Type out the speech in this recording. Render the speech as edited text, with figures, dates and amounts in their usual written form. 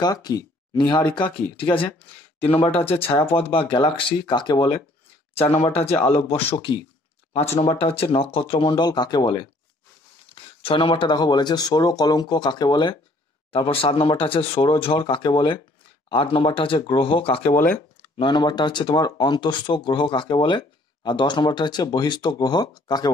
কি, নীহারিকা কি, ঠিক আছে। 3 নম্বরটা হচ্ছে ছায়াপথ বা গ্যালাক্সি কাকে বলে। 4 নম্বরটা হচ্ছে আলোকবর্ষ কি। 5 নম্বরটা হচ্ছে নক্ষত্রমণ্ডল কাকে বলে। 6 নম্বরটা দেখো বলেছে সৌর কলঙ্ক কাকে বলে। তারপর 7 নম্বরটা হচ্ছে সৌরঝড় কাকে বলে। 8 নম্বরটা হচ্ছে গ্রহ কাকে বলে। 9 নম্বরটা হচ্ছে তোমার অন্তঃস্থ গ্রহ কাকে বলে। আর 10 নম্বরটা হচ্ছে বহিস্থ গ্রহ কাকে বলে।